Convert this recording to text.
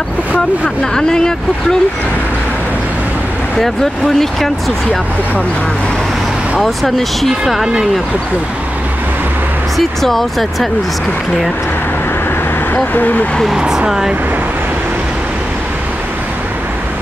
Abbekommen, hat eine Anhängerkupplung. Der wird wohl nicht ganz so viel abbekommen haben. Außer eine schiefe Anhängerkupplung. Sieht so aus, als hätten die es geklärt. Auch ohne Polizei.